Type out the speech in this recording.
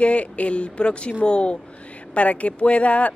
El próximo, para que pueda